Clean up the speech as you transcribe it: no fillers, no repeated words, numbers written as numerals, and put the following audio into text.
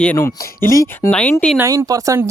ಏನು? ಇಲ್ಲಿ 99%